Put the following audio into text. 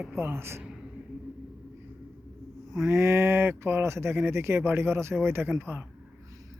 পাহাড় আছে, অনেক পাহাড় আছে। দেখেন এদিকে বাড়িঘর আছে, ওই দেখেন পাহাড়।